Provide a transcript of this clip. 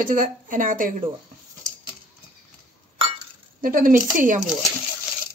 വെച്ചത് അതിനകത്തേക്ക് ഇടുക. എന്നിട്ടൊന്ന് മിക്സ് ചെയ്യാൻ പോവുക.